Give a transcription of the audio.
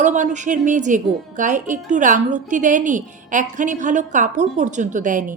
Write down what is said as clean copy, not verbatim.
মানুষের মেয়ে জেগো, গায়ে একটু রাংরত্তি দেয়নি, একখানি ভালো কাপড় পর্যন্ত দেয়নি।